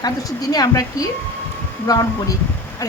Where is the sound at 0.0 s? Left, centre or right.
Left.